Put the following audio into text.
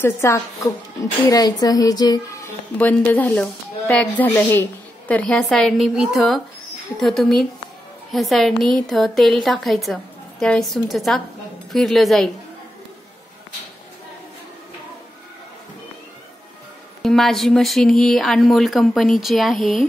चाक फिरायचं हे जे बंद झालं, पॅक झालं हे, तर ह्या साईडनी इथं तुम्ही ह्या साईडनी इथं तेल टाकायचं, त्यावेळेस तुमचं चाक फिरलं जाईल. माझी मशीन ही अनमोल कंपनीची आहे.